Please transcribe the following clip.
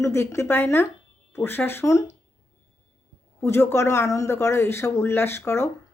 দেখতে পায় না প্রশাসন। পুজো করো, আনন্দ করো, এইসব উল্লাস করো।